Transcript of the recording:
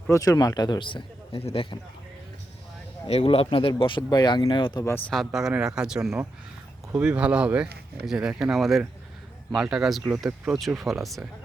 প্রচুর মালটা ধরছে। এই যে দেখেন, এগুলো আপনাদের বসত বাড়ি আঙিনায় অথবা ছাদ বাগানে রাখার জন্য খুবই ভালো হবে। এই যে দেখেন, আমাদের মালটা গাছগুলোতে প্রচুর ফল আছে।